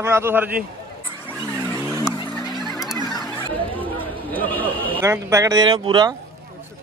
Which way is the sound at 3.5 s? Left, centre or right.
Right.